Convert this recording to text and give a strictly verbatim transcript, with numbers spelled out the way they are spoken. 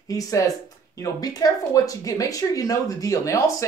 He says, you know, be careful what you get. Make sure you know the deal. And they all say